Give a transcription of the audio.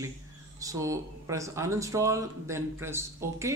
So press uninstall, then press OK.